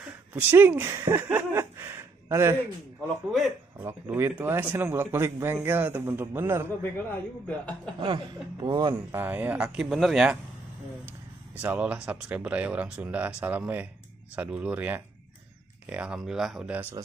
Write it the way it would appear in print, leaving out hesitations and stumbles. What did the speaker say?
Pusing. Ada. Olok duit. Olok duit wae cenah bolak-balik bengkel itu bener-bener. Bengkel ayo udah. Ah, pun. Nah, ya aki bener ya. Insya Allah lah subscriber ya orang Sunda, salam weh sadulur ya. Oke, alhamdulillah udah selesai.